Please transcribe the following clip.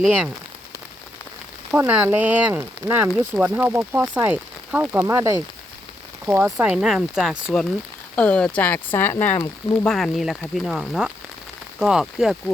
แล้ง พอหน้าแล้งน้ำอยู่สวนเฮาบ่พอใช้เฮาก็มาได้ ขอใช้น้ำจากสวน จากสระน้ำหมู่บ้านนี่แหละค่ะพี่น้องเนาะ ก็เกื้อกูล